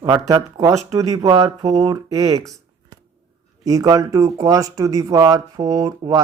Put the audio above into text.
অর্থাৎ cos to the power four x equal to cos to the power four y।